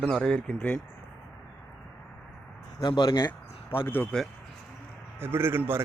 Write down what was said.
வரவேற்கின்றேன். இதான் பாருங்கள் பாக்குத்தோப்பு எப்படி இருக்குன்னு பாருங்கள்.